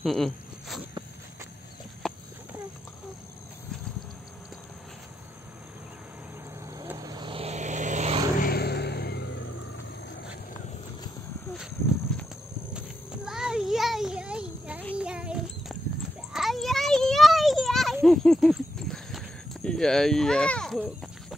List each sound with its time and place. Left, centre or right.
0.0 s speech: centre
2.0 s clip-clop: centre
6.8 s vehicle: centre
8.4 s a sound: left
12.1 s clip-clop: centre
12.7 s a sound: centre